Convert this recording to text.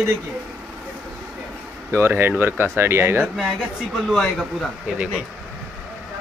देखिए। Pure handwork का साड़ी आएगा। में आएगा, सी पल्लू आएगा पूरा। ये देखो।